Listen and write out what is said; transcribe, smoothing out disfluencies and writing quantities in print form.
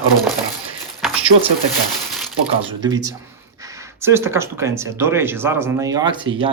Роутера. Що це таке? Показую, дивіться. Це ось така штукенція. До речі, зараз на неї акції я.